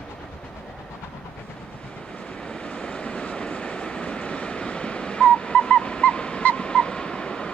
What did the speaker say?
(no speech)